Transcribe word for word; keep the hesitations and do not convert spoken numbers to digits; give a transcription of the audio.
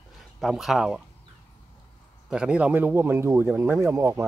ตามข่าวอะ แต่ครั้นี้เราไม่รู้ว่ามันอยู่เนี่ยมันไม่ยอมออกมา